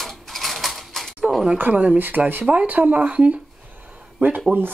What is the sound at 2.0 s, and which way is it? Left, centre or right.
Speech, right.